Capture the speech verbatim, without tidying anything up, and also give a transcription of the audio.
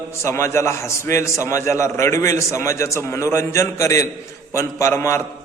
समाजाला हसवेल, समाजाला रडवेल, समाजाचं मनोरंजन करेल, पण परमार्थ.